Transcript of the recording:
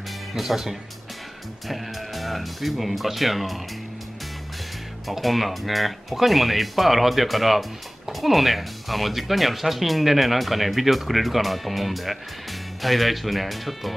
の写真。へえ、随分昔やな。まあ、こんなんね、他にもね、いっぱいあるはずやから、ここのね、実家にある写真でね、なんかね、ビデオ作れるかなと思うんで、滞在中ね、ちょっと。